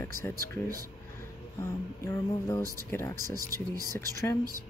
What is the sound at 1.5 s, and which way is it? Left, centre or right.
Speech, centre.